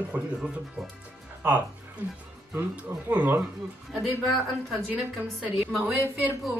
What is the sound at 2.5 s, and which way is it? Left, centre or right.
Speech, right.